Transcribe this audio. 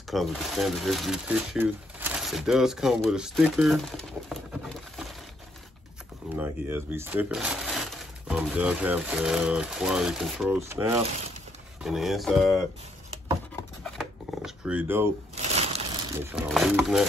Comes with the standard SB tissue. It does come with a sticker. Nike SB sticker. Does have the quality control stamp in the inside. That's pretty dope. Make sure I don't lose nothing.